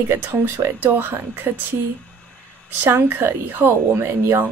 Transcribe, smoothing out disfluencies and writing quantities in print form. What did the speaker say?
个同学都很客气。上课以后，我们用。